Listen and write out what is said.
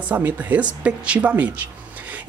Lançamento, respectivamente.